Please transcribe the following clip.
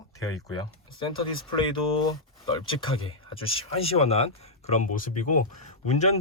되어 있고요. 센터 디스플레이도 널찍하게 아주 시원시원한 그런 모습이고, 운전